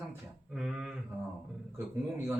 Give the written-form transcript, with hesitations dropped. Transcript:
상태야. 그 공공기관.